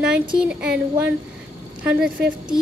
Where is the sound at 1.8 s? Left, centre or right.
Centre.